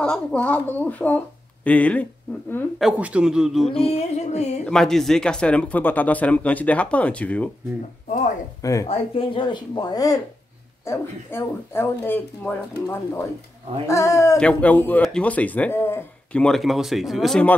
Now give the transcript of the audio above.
Lá com o rabo no chão. Ele? Uhum. É o costume do Liso. Mas dizer que a cerâmica foi botada uma cerâmica antiderrapante, viu? Olha, aí quem usa esse banheiro é o negro que mora aqui mais nós. Que é o de vocês, né? É. Que mora aqui mais vocês. Uhum. Vocês moram